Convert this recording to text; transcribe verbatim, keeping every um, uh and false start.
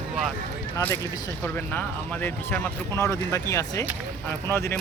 না দেখলে বিশ্বাস করবেন না। আমাদের ভিসার মাত্র পনেরো দিন বাকি আছে, আর পনেরো দিনের।